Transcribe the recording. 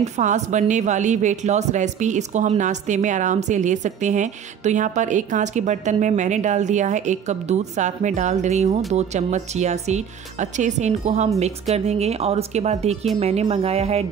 Fast बनने वाली weight loss recipe, इसको हम नाश्ते में आराम से ले सकते हैं। तो यहाँ पर एक कांच के बर्तन में मैंने डाल दिया है 1 कप दूध, साथ में डाल दे रही हूँ 2 चम्मच चिया सीड। अच्छे से इनको हम मिक्स कर देंगे। और उसके बाद देखिए मैंने मंगाया है।